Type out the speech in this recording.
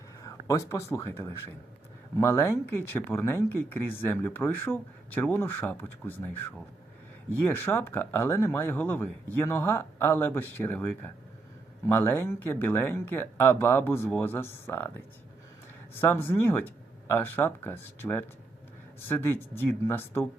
Ось послухайте лишень. Маленький чепурненький крізь землю пройшов, червону шапочку знайшов. Є шапка, але немає голови, є нога, але без черевика. Маленьке, біленьке, а бабу з воза садить. Сам з ніготь, а шапка з чверть. Сидить дід на стовпі.